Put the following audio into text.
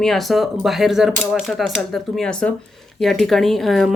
असं बाहेर जर प्रवासात असाल तर तुम्ही असं या ठिकाणी.